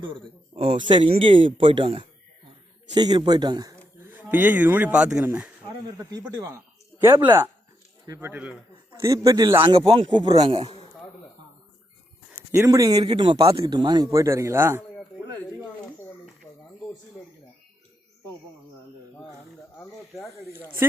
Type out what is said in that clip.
ஓ சரி, இங்கே போயிட்டு வாங்க, சீக்கிரம் போயிட்டு வாங்க. இப்போ இது மூடி பார்த்துக்கணுமே. தீப்பெட்டி வாங்க. கேப்பில் தீப்பெட்டி இல்லை, அங்கே போங்க கூப்பிட்றாங்க. இரும்புடி இங்கே இருக்கட்டுமா, பார்த்துக்கிட்டுமா? நீங்கள் போயிட்டு வரீங்களா?